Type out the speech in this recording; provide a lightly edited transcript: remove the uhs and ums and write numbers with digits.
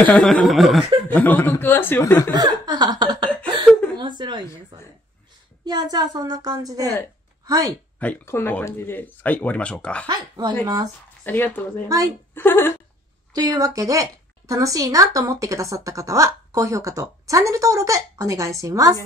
報告はします。面白いね、それ。いや、じゃあそんな感じで。はい。はい。はい。こんな感じで。はい、終わりましょうか。はい、終わります。ありがとうございます。はい。というわけで、楽しいなと思ってくださった方は、高評価とチャンネル登録お願いします。